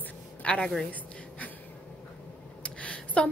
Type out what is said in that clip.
I digress. So